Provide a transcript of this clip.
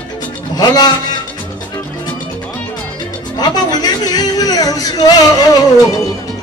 Ọlá. Ọmọ wìlí ní Williams ooo.